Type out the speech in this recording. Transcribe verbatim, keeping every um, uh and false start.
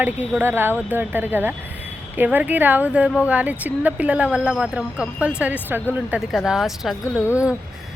వాడికి కూడా రావద్దు అంటారు కదా, ఎవరికి రావద్దేమో కానీ చిన్న పిల్లల వల్ల మాత్రం కంపల్సరీ స్ట్రగుల్ ఉంటుంది కదా. ఆ స్ట్రగుల్.